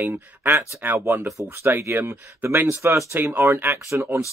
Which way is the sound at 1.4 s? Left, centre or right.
Right.